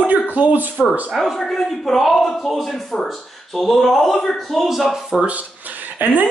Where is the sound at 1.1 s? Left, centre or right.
Centre.